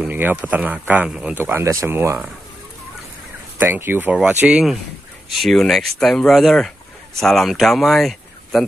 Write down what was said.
Dunia peternakan untuk Anda semua. Thank you for watching. See you next time, brother. Salam damai.